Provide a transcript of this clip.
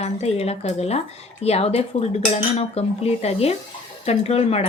ಅಂತ ಹೇಳೋಕ್ಕಾಗಲ್ಲ. ಯಾವುದೇ ಫುಡ್ಗಳನ್ನು ನಾವು ಕಂಪ್ಲೀಟಾಗಿ ಕಂಟ್ರೋಲ್.